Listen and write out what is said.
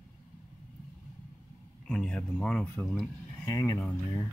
When you have the monofilament hanging on there,